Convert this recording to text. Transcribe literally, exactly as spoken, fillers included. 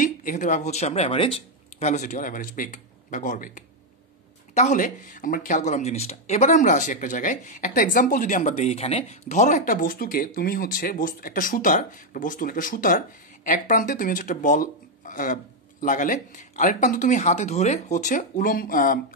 এখান থেকে পাবো হচ্ছে আমরা অ্যাভারেজ ভ্যালোসিটি আর অ্যাভারেজ বেগ বা গড় বেগ। তাহলে আমরা খেয়াল করলাম জিনিসটা। এবার আমরা আসি একটা জায়গায়, একটা এক্সাম্পল যদি আমরা দিই এখানে, ধরো একটা বস্তুকে তুমি হচ্ছে বস্তু, একটা সুতার, একটা বস্তু, একটা সুতার এক প্রান্তে তুমি হচ্ছে একটা বল লাগালে, আরেক প্রান্তে তুমি হাতে ধরে হচ্ছে উলম।